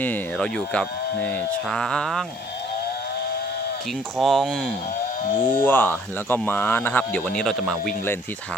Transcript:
นี่เราอยู่กับนี่ช้าง กิงคอง วัว แล้วก็ม้านะครับ เดี๋ยววันนี้เราจะมาวิ่งเล่นที่ท